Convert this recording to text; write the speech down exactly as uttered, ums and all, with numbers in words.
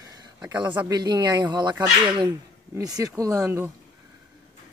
Aquelas abelhinhas enrola cabelo me circulando.